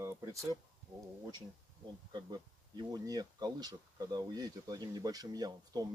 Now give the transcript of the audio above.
Прицеп очень, он как бы его не колышет, когда вы едете по таким небольшим ямам. В том